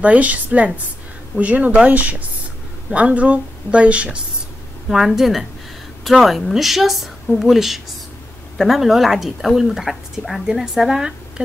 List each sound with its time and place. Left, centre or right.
0.0 s speech: right
4.8 s a woman's voice: centre